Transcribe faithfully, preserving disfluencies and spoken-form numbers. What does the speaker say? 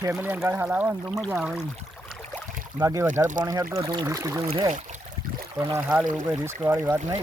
Family અંગાત હાલ આવે ને તો મજા આવે એમ. બાકી વધારે પાણી હેડતું હોય થોડું રિસ્ક જેવું છે, પણ હાલ એવું કંઈ રિસ્કવાળી વાત નહીં.